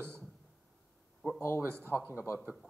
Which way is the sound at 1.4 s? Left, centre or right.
Left.